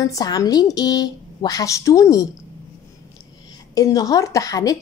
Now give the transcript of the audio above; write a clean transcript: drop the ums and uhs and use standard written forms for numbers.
عاملين إيه؟ وحشتوني. النهارده.